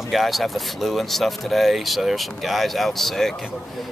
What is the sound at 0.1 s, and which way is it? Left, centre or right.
Speech, centre.